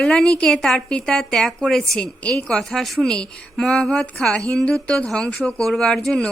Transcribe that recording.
কল্যাণীকে তার পিতা ত্যাগ করেছেন এই কথা শুনে মহাবত খাঁ হিন্দুত্ব ধ্বংস করবার জন্য